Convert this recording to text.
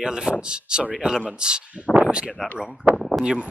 Elements. I always get that wrong. And you